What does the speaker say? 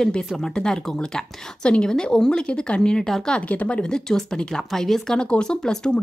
பேஸில் மட்டும்தான் இருக்குது உங்களுக்கு. ஸோ நீங்கள் வந்து உங்களுக்கு எது கன்வீனியண்ட்டாக இருக்கோ அதுக்கேற்ற மாதிரி வந்து சூஸ் பண்ணிக்கலாம். 5 இயர்ஸ்க்கான கோர்ஸும் +2.